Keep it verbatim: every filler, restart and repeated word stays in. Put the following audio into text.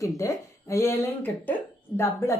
A line cut double.